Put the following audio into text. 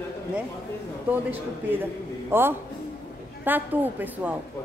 Né? Toda esculpida. Ó, tatu, pessoal.